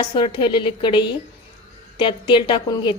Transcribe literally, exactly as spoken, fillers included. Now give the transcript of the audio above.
गॅसवर ठेवलेली कढई, त्यात तेल टाकून घेते.